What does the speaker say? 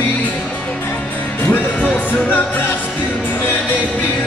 With a poster of Rasputin and a beer.